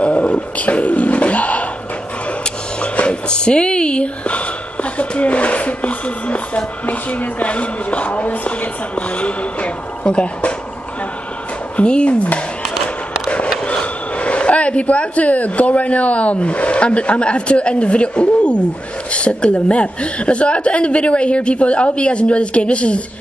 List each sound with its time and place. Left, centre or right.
0.0 s speech: left
2.4 s a sound: left
5.1 s speech: left
11.7 s speech: left
13.7 s a woman's voice: left